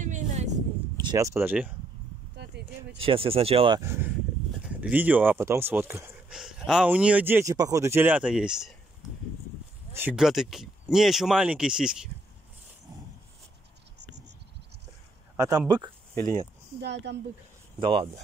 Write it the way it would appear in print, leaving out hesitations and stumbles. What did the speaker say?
Сейчас, подожди. Сейчас я сначала видео, а потом сфоткаю. А, у нее дети, походу, телята есть. Фига такие. Не, еще маленькие сиськи. А там бык или нет? Да, там бык. Да ладно.